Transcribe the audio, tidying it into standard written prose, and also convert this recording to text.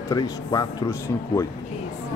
3458. Isso.